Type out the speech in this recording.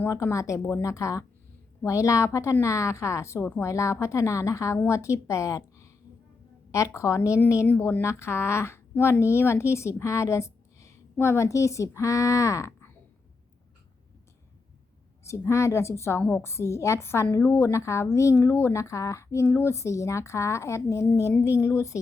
งวดก็มาแต่บนนะคะ หวยลาวพัฒนาค่ะ สูตรหวยลาวพัฒนานะคะ งวดที่ 8 แอดขอเน้นเน้นบนนะคะ งวดนี้วันที่ 15 เดือน งวดวันที่ 15 15 เดือน 12 64 แอดฟันลูดนะคะ วิ่งลูดนะคะ วิ่งลูด4นะคะ แอดเน้นเน้นวิ่งลูด4